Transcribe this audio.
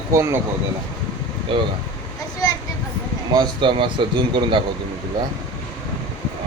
कोण नको त्याला. हे बघा. कशी वाटते बघा. मस्त मस्त. झूम करून दाखवतो मी तुला.